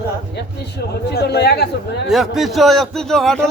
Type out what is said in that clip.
3100, মুর্শিদ নয়া গাছ, 3100, 3100 কাটল।